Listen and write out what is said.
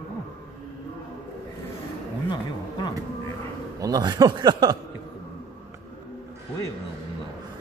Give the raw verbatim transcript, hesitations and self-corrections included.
女はようわからんもんね。女はようわからん。結構怖えよな、女は。